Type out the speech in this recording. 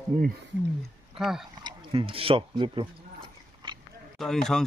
Kha. So, lip lo. Chang chang.